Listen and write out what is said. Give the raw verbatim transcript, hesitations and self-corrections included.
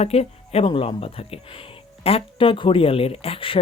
থাকে এবং লম্বা থাকে। একটা ঘড়িয়ালের একসাথে।